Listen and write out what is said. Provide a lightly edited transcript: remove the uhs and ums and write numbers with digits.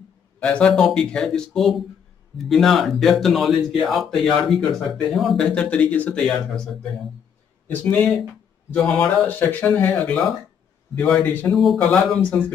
ऐसा टॉपिक है जिसको बिना डेप्थ नॉलेज के आप तैयार भी कर सकते हैं और बेहतर तरीके से तैयार कर सकते हैं। इसमें जो हमारा सेक्शन है अगला डिवाइडेशन, वो कला एवं संस्कृति।